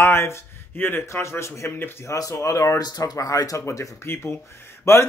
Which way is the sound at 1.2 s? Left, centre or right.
Left.